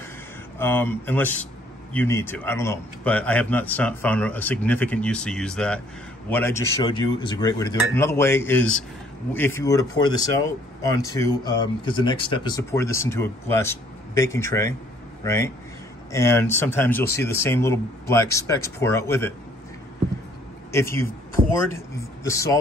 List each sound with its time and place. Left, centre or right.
0.6 s a man's voice: centre
20.7 s speech: centre
21.4 s speech: right
21.7 s speech: centre